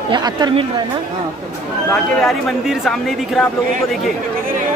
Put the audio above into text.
ये अत्तर मिल रहा है ना? बांके बिहारी मंदिर सामने ही दिख रहा है आप लोगों को, देखिए।